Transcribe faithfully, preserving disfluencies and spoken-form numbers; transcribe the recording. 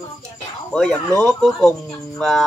Bữa dặm lúa cuối cùng.